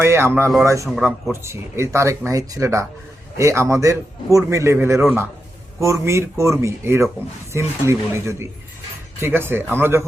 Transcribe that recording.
আমরা লড়াই সংগ্রাম করছি। এই তারেক নাহিদ ছেলেটা এ আমাদের কর্মী লেভেলেরও না, কর্মীর কর্মী, এইরকম সিম্পলি বলি যদি, ঠিক আছে। আমরা যখন